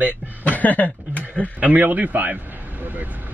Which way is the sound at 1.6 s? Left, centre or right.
Right.